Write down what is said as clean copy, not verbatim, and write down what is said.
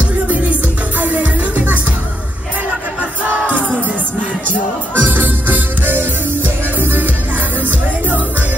Ay, verán lo que pasó. ¿Qué es lo que pasó? Que se desmayó.